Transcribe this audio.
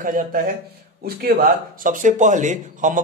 जाता है। उसके बाद सबसे पहले हम।